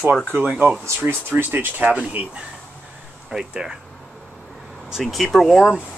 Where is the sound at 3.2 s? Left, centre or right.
Centre.